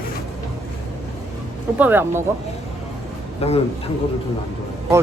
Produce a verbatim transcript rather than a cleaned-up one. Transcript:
오빠 왜 안 먹어? 나는 단 거를 별로 안 좋아해.